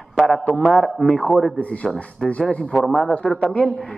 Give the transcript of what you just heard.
Para tomar mejores decisiones, decisiones informadas, pero también